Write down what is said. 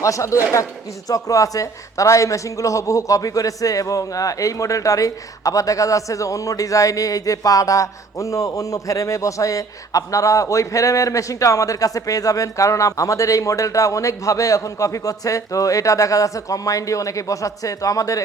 অসাধু একটা কিছু চক্র আছে, তারা এই মেশিনগুলো হুবহু কপি করেছে এবং এই মডেলটারই আবার দেখা যাচ্ছে যে অন্য ডিজাইনে এই যে পাটা অন্য অন্য ফ্রেমে বসায়ে আপনারা ওই ফ্রেমের মেশিনটা আমাদের কাছে পেয়ে যাবেন, কারণ আমাদের এই মডেলটা অনেকভাবে এখন কপি করছে। তো এটা দেখা যাচ্ছে কম মাইন্ডই অনেকে বসাচ্ছে। তো আমাদের